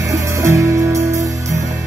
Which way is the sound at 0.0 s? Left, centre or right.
Right.